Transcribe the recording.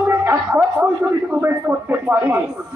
একবার তুই যদি প্রবেশ করতে পারিস।